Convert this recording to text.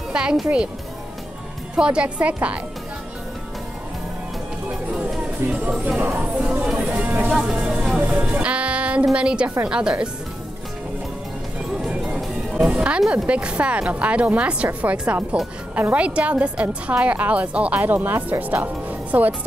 Bang Dream, Project Sekai, and many different others. I'm a big fan of Idolmaster, for example, and right down this entire aisle is all Idolmaster stuff. So it's